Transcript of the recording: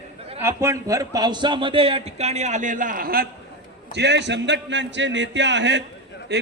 आपण भर पावसामध्ये या ठिकाणी आलेला आहात. जे संघटनांचे नेते आहेत.